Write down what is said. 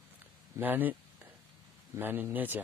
Məni necə?